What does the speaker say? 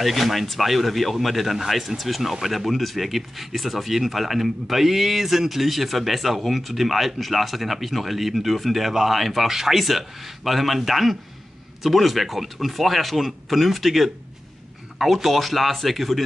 Allgemein 2 oder wie auch immer der dann heißt, inzwischen auch bei der Bundeswehr gibt, ist das auf jeden Fall eine wesentliche Verbesserung zu dem alten Schlafsack, den habe ich noch erleben dürfen. Der war einfach scheiße, weil wenn man dann zur Bundeswehr kommt und vorher schon vernünftige Outdoor-Schlafsäcke für den